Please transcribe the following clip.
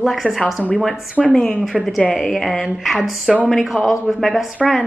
Lex's house and we went swimming for the day and had so many calls with my best friend.